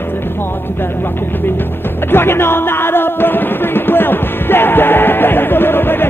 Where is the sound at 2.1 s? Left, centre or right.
Left.